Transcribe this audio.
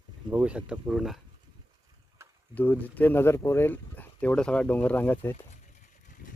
बघू शकता पूर्ण दूध जिथे नजर पोरेल तेवढं सगळा डोंगर रांगाच आहेत.